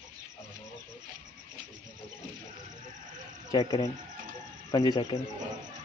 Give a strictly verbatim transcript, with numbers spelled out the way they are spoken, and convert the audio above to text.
Check करें, पंजे check करें।